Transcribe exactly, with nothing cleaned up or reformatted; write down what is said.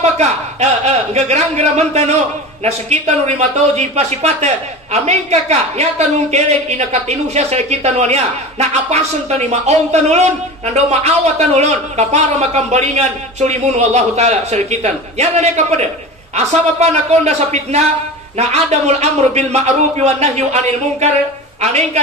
Maka uh, uh, gagrang-graman tano na sa kita no rimataw di pasipate ameng kaka nyata nung keren inakatinu siya sa kita no niya na apasan tani maon tanulon nando maawa tanulon kapara makambalingan sulimun Allah Ta'ala sa kita yan na kapada asaba pa nakonda sa fitna na adamul amru bil ma'ruf wan nahyu anil munkar. Ameng.